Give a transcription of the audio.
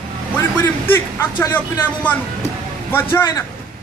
With him dick actually up in a woman vagina.